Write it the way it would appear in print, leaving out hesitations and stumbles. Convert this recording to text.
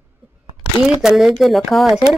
Y literalmente lo acabo de hacer.